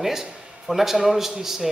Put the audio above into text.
Φωνάξαν όλες τις